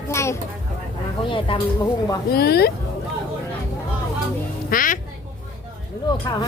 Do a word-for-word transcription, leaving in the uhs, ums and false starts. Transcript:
ไง เขาใหญ่ตำมะฮุ่งบ่ อืม ฮะ ลูกข้าว.